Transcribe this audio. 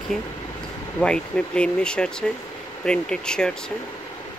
देखिए वाइट में प्लेन में शर्ट्स हैं, प्रिंटेड शर्ट्स हैं।